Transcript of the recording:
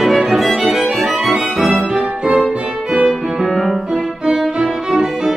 (no speech)